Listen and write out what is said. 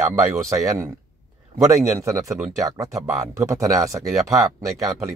ามไบโอไซเอนซ์ ว่าได้เงินสนับสนุนจากรัฐบาลเพื่อพัฒนาศักยภาพในการผลิต